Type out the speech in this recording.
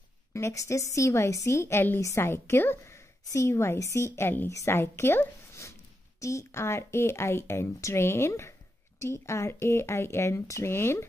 Next is CYCLE cycle, CYCLE cycle, TRAIN train, TRAIN train.